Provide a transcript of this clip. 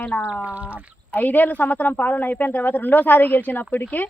ఆయన 5 ఏళ్ళ సంవత్సరం పాలన అయిపోయిన తర్వాత రెండోసారి గెలిచినప్పటికీ.